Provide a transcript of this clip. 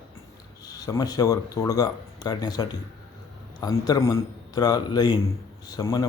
समस्यांवर तोडगा काढण्यासाठी आंतरमंत्रालयीन.